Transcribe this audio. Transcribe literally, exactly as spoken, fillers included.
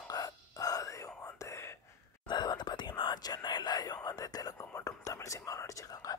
அதாவது இவங்க வந்து அதாவது வந்து பார்த்திங்கன்னா சென்னையில் இவங்க வந்து தெலுங்கு மற்றும் தமிழ் சினிமாவில் நடிச்சிருக்காங்க.